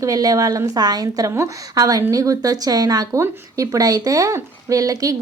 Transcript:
వెళ్ళే వాళ్ళం సాయంత్రము. అవన్నీ గుర్తొచ్చాయి నాకు. ఇప్పుడైతే వీళ్ళకి.